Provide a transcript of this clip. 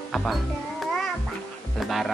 Apa? Lebaran.